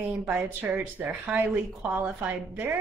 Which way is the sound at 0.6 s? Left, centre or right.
Right.